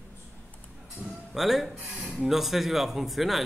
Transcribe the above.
¿Vale? No sé si va a funcionar.